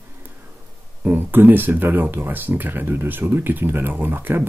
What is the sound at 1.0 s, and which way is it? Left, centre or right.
Speech, right.